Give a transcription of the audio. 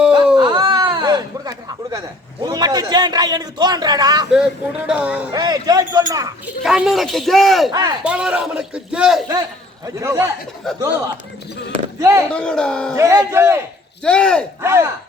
ஏய், கொடுக்காதடா. கொடுக்காத. உனக்கு மட்டும் ஜேன்றா, எனக்கு தோன்றாடா. டேய் குடுடா. ஏய், ஜெய் சொன்னா. கண்ணனுக்கு ஜெய், பலராமனுக்கு ஜெய். என்னது? தோவா? ஜெய். குடுங்கடா. ஜெய் சொல்லு. ஜெய். ஆ.